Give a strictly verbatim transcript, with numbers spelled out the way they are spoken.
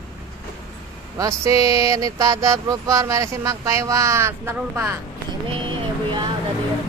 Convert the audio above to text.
Mesin retarder proper merek Simak Taiwan. Sebentar dulu, Pak. Ini Ibu ya udah di.